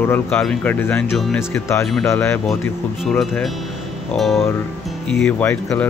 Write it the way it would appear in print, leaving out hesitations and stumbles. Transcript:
Floral carving का design जो हमने इसके ताज में डाला है बहुत ही खूबसूरत है और ये वाइट कलर।